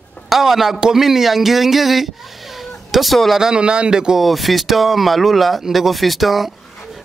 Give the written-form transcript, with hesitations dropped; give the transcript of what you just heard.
Awa na commune ya Ngiringiri, tosolola nano na ndeko Fiston Malula. Ndeko Fiston.